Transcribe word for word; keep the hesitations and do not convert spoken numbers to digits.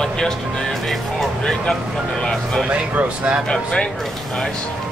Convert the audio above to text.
Like yesterday or the day before, but there ain't nothing coming in last night. Well, mangrove snappers. That mangrove's nice.